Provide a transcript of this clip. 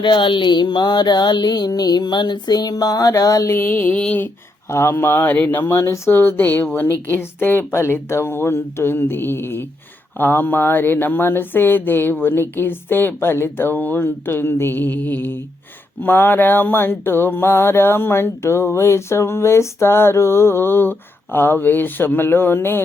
మారాలి మారాలి, నీ మనసే మారాలి. ఆ మారిన మనసు దేవునికిస్తే ఫలితం ఉంటుంది. ఆ మారిన మనసే దేవునికిస్తే ఫలితం ఉంటుంది. మారామంటూ మారామంటూ వేషం వేస్తారు, ఆ వేషంలోనే.